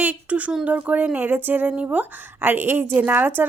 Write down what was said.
একটু সুন্দর করে নেড়ে চেড়ে নিব। আর এই যে নাড়াচাড়া।